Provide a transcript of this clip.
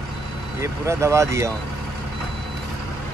ये पूरा दबा दिया हूँ।